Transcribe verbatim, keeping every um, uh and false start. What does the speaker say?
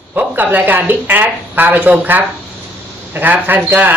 พบกับรายการ Big Ad พาไปชมครับ นะครับ ท่านก็